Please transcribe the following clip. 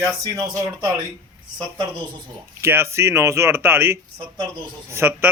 81948 70216। 81948 70216।